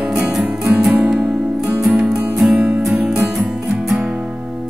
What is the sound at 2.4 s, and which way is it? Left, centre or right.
Music, centre.